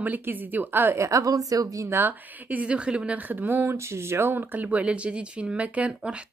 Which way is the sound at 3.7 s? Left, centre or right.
Right.